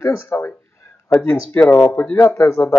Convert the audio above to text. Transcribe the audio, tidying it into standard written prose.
Тестовый. Один с 1 по 9 задание.